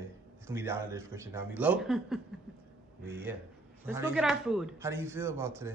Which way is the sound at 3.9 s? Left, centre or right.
Centre.